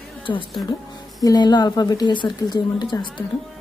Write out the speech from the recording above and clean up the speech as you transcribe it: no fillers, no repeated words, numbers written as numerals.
చేస్తాడు. ఈ లైన్లో ఆల్ఫాబెట్ ఏ సర్కిల్ చేయమంటే చేస్తాడు.